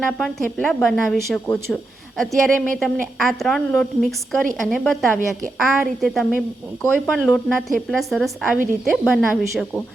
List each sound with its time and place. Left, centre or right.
0.2 s a woman's voice: centre